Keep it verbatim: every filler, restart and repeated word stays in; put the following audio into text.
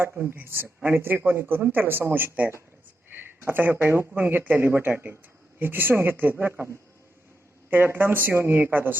लाटून घ्यायचं आणि त्रिकोणी करून त्याला समोसे तयार करायचे. आता हे काही उकडून घेतलेले बटाटे हे किसून घेतलेत बरं का मी. त्याच्यात लम्स येऊन एखादं.